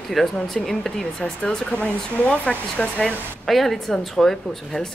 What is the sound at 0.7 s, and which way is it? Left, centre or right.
A woman's voice, centre.